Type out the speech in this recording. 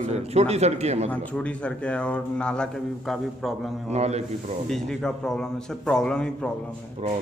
छोटी सड़कें हैं मतलब? हाँ, छोटी सड़कें हैं और नाला का भी प्रॉब्लम है, नाले की प्रॉब्लम, बिजली का प्रॉब्लम है सर, प्रॉब्लम ही प्रॉब्लम है।